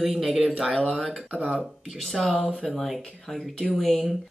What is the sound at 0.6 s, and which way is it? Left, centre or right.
Speech, centre.